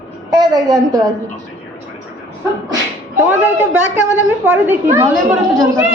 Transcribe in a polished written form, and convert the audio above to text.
এই দেখ জ্যান্ত আছে। তোমাদেরকে ব্যাক ক্যামেরা আমি পরে দেখিয়ে ভালো করে তো জানতো।